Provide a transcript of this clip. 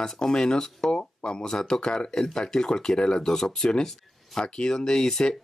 Más o menos, o vamos a tocar el táctil, cualquiera de las dos opciones. Aquí donde dice